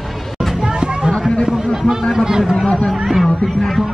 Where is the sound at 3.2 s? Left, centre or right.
Centre.